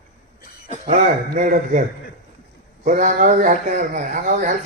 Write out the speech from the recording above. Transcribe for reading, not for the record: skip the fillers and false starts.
होय, नडत कर. पण अंगावर घ्यायला तयार नाही, अंगावर घ्यायला.